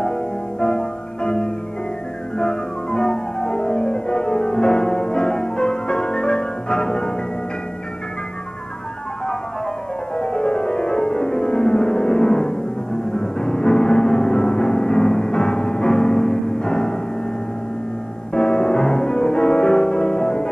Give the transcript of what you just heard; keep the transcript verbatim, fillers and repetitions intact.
(no speech)